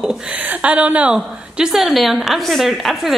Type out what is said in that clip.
I don't know. Just set them down. I'm sure they're.